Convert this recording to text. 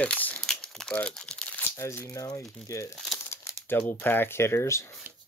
But as you know, you can get double pack hitters.